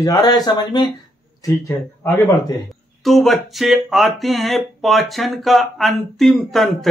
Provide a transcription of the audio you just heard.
आ रहा है समझ में? ठीक है, आगे बढ़ते हैं। तो बच्चे आते हैं पाचन का अंतिम तंत्र।